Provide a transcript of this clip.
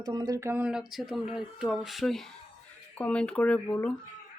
তোমাদের কেমন লাগছে তোমরা একটু অবশ্যই কমেন্ট করে বলো।